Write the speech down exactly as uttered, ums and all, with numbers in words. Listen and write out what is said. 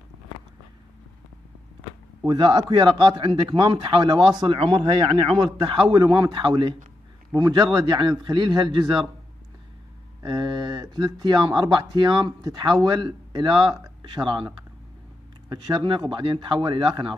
وإذا اكو يرقات عندك ما متحوله واصل عمرها، يعني عمر التحول وما متحوله، بمجرد يعني تخلي لها الجزر آه، ثلاث أيام أربع أيام تتحول إلى شرانق، تشرنق وبعدين تتحول إلى خنافس.